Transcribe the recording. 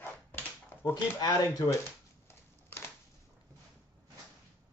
We'll keep adding to it.